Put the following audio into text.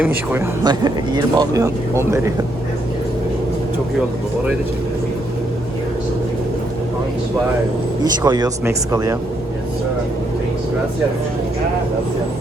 İş koyuyorsun. 20 alıyorsun, 10 veriyor. Çok iyi oldu bu. Orayı da çekelim. Bye. İş koyuyoruz Meksikalıya. Yes sir. Gracias. Gracias.